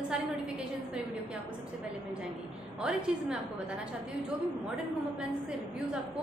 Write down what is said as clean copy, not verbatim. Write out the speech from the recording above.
सारी नोटिफिकेशंस मेरी वीडियो की आपको सबसे पहले मिल जाएंगी। और एक चीज़ मैं आपको बताना चाहती हूँ, जो भी modern home appliances के रिव्यूज़ आपको